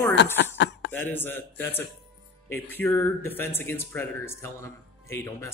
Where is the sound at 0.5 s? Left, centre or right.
Left.